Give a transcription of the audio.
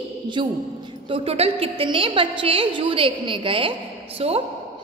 zoo. तो total कितने बच्चे जू देखने गए? सो।